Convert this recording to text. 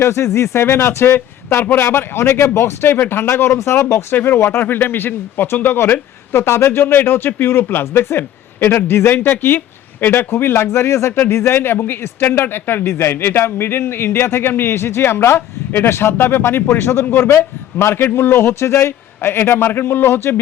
এটা হচ্ছে G7 আছে। তারপরে আবার অনেকে বক্স টাইপের ঠান্ডা গরম ছাড়া বক্স টাইপের water filter machine পছন্দ করেন, তো তাদের জন্য এটা হচ্ছে পিউরো প্লাস। দেখছেন এটার ডিজাইনটা কি, এটা খুবই লাক্সারিয়াস একটা ডিজাইন এবং স্ট্যান্ডার্ড একটা ডিজাইন। এটা মেড ইন ইন্ডিয়া থেকে আমি এসেছি আমরা। এটা 7 ধাপে পানি পরিশোধন করবে। মার্কেট মূল্য হচ্ছে এটা মার্কেট মূল্য হচ্ছে।